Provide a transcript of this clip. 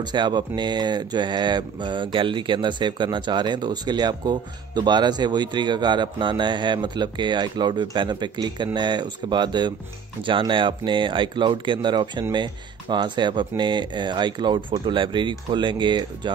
से आप अपने जो है गैलरी के अंदर सेव करना चाह रहे हैं तो उसके लिए आपको दोबारा से वही तरीक़ाकार अपनाना है, मतलब कि iCloud web panel पे क्लिक करना है। उसके बाद जाना है अपने iCloud के अंदर ऑप्शन में, वहाँ से आप अपने iCloud photo library खोलेंगे।